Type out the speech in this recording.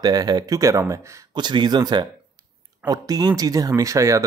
तय है। क्यों कह रहा हूं मैं, कुछ रीजंस है। और तीन चीजें हमेशा याद।